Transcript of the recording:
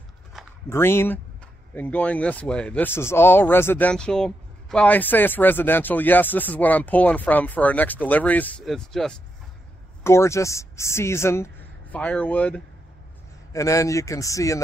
Green and going this way. This is all residential. Well, I say it's residential. Yes, this is what I'm pulling from for our next deliveries. It's just gorgeous, seasoned firewood. And then you can see in the